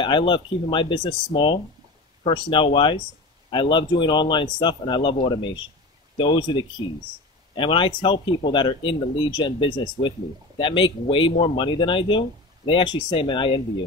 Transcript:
I love keeping my business small, personnel-wise. I love doing online stuff, and I love automation. Those are the keys. And when I tell people that are in the LeadGen business with me that make way more money than I do, they actually say, man, I envy you.